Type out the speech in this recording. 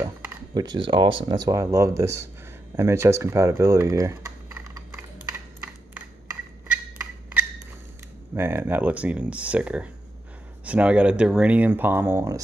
Which is awesome. That's why I love this MHS compatibility here. Man, that looks even sicker. So now I got a Derynian pommel on a